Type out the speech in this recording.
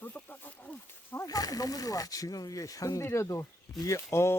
아, 향이 너무 좋아. 지금 이게 향 건드려도. 이게.